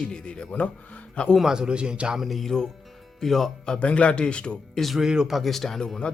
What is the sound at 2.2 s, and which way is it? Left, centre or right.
A man's voice, centre.